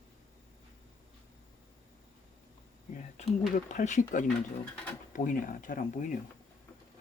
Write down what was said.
예, 1980까지만 저 보이네요. 잘 안 보이네요.